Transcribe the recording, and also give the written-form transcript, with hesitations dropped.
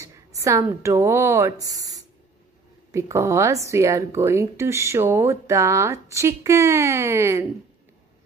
some dots because we are going to show the chicken.